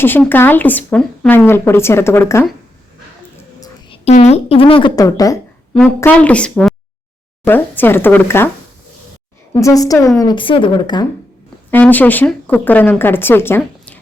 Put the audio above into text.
ശേഷം 1/4 ടീസ്പൂൺ മഞ്ഞൾപ്പൊടി ചേർത്ത് കൊടുക്കാം. ഇനി ഇതിനകത്തോട്ട് 3/4 ടീസ്പൂൺ ഉപ്പ് ചേർത്ത് കൊടുക്കാം. ജസ്റ്റ് അതൊന്ന് മിക്സ് ചെയ്ത് കൊടുക്കാം. അതിനുശേഷം കുക്കർ നമുക്ക് അടച്ചു വയ്ക്കാം.